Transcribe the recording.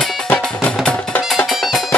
(no speech)